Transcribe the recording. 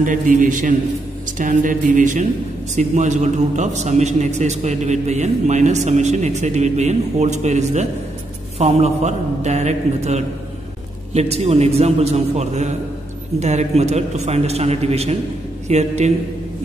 Standard deviation sigma is equal to root of summation xi square divided by n minus summation xi divided by n whole square is the formula for direct method. Let's see one example sum for the direct method to find the standard deviation. Here 10.